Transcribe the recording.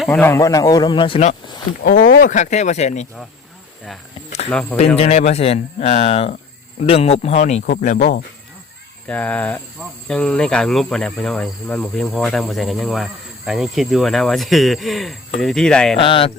บ่นั่งบ่นั่งโอ้ลมเนาะสิเนาะ โอ้ คักแท้บ่แสนนี่ เนาะ จ้ะ เนาะ เป็นจังได๋บ่แสน เรื่องงบเฮานี่ครบแล้วบ่? กะยังในการงบหั้นแหละพี่น้องเอ้ย มันบ่เพียงพอ ทางบ่แสนก็ยังว่า ยังคิดอยู่นะว่าสิเฮ็ดวิธีใดนะ